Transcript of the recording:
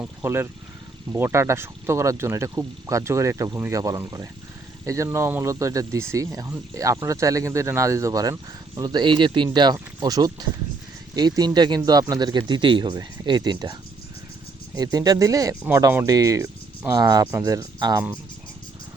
ফলের বোটাটা শক্ত করার জন্য এটা খুব কার্যকরী একটা ভূমিকা পালন করে। এই জন্য মূলত এটা দিছি। এখন আপনারা চাইলে কিন্তু এটা না দিতে পারেন। মূলত এই যে তিনটা ওষুধ, এই তিনটা কিন্তু আপনাদেরকে দিতেই হবে। এই তিনটা দিলে মোটামুটি আপনাদের আম।